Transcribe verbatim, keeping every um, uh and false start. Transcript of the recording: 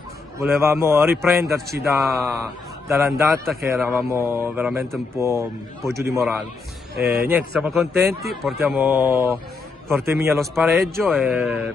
Volevamo riprenderci da, dall'andata che eravamo veramente un po', un po' giù di morale. E niente, siamo contenti, portiamo Cortemilia allo spareggio e